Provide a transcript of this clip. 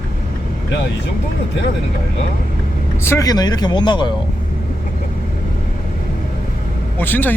야, 이 정도는 돼야 되는 거 아이가? 슬기는 이렇게 못 나가요. 진짜.